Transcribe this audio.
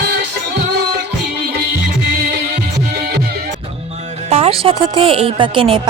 তার সাথে এই পাকে।